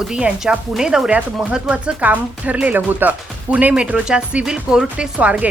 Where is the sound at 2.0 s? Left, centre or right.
Right.